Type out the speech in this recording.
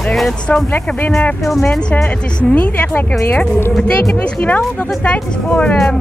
Het stroomt lekker binnen, veel mensen. Het is niet echt lekker weer. Betekent misschien wel dat het tijd is voor